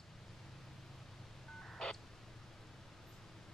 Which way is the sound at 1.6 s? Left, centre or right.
Centre.